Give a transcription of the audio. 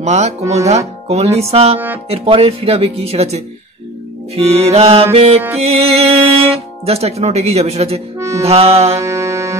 মা কোমল ধা কোমল নি সা। এরপরে ফিরাবে কি, সেটা হচ্ছে ফিরাবে কি, জাস্ট একটা নোট এগিয়ে যাবে, সেটা হচ্ছে ধা।